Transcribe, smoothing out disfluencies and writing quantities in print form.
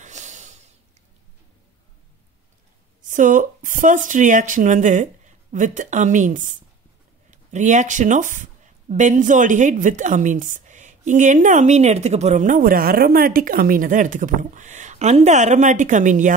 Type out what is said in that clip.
So first reaction வந்து with amines, reaction of benzaldehyde with amines. இங்கே என்ன அமீன் எடுத்துக்க போகிறோம்னா ஒரு அரோமேட்டிக் அமீனை தான் எடுத்துக்க போகிறோம். அந்த அரோமேட்டிக் அமீன்.